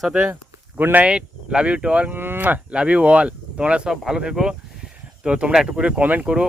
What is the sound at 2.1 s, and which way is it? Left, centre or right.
Speech, right.